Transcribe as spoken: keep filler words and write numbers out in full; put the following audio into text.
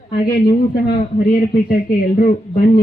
ಹಾಗೆ ನೀವು ಸಹ ಹರಿಹರ ಪೀಠಕ್ಕೆ ಎಲ್ಲರೂ ಬನ್ನಿ.